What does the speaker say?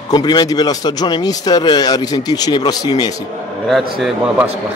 Complimenti per la stagione, mister, a risentirci nei prossimi mesi. Grazie, buona Pasqua.